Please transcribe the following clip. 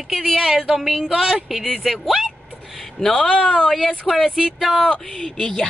¿Qué día es domingo? Y dice, ¿what? No, hoy es juevesito. Y ya.